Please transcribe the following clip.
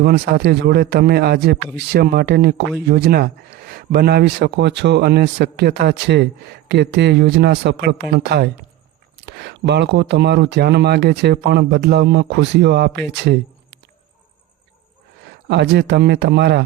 જીવન સાથે જોડે. તમે આજે ભવિષ્ય માટેની કોઈ યોજના બનાવી શકો છો અને શક્યતા છે કે તે યોજના સફળ પણ થાય. બાળકો તમારું ધ્યાન માગે છે, પણ બદલાવમાં ખુશીઓ આપે છે. આજે તમે તમારા.